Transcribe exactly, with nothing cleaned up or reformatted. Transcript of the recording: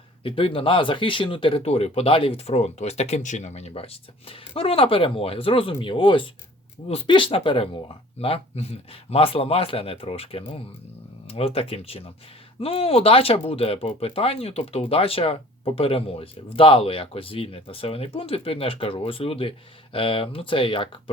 Відповідно, на захищену територію, подалі від фронту. Ось таким чином мені бачиться. Ну, руна перемоги, зрозумів, ось. Успішна перемога. Да? Масло масляне трошки, ну, ось таким чином. Ну, удача буде по питанню, тобто удача по перемозі. Вдало якось звільнить населений пункт, відповідно, я ж кажу, ось люди, е, ну це як.